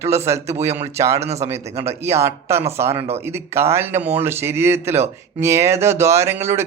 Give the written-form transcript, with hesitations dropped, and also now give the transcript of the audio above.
മറ്റുള്ള സ്ഥലത്ത് പോയി നമ്മൾ ചാടുന്ന സമയത്ത് കണ്ടോ ഈ അട്ട എന്ന സാധനം ഉണ്ടോ, ഇത് കാലിന്റെ മുകളിലോ ശരീരത്തിലോ ഇനി ഏതോ ദ്വാരങ്ങളിലൂടെ.